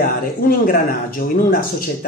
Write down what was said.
Un ingranaggio in una società.